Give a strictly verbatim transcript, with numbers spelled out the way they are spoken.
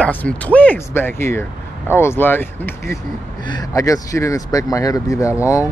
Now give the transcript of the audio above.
Got some twigs back here. I was like, I guess she didn't expect my hair to be that long.